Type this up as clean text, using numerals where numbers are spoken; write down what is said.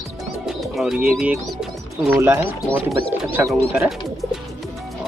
और ये भी एक गोला है, बहुत ही अच्छा कबूतर है।